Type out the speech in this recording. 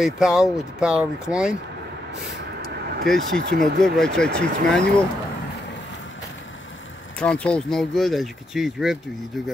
Power with the power recline. Okay, seats are no good. Right side seats manual. Console's no good. As you can see, it's ripped. You do got